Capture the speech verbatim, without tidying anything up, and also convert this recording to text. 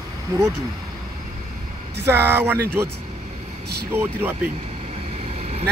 Murodhi umu tisawane njodzi, tisvikewo tiri vapenyu.